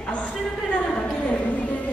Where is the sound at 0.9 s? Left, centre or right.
Left.